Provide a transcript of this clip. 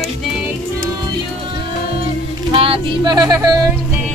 Birthday to you. Happy birthday.